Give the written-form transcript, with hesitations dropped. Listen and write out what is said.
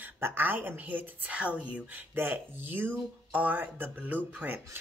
But I am here to tell you that you are the blueprint.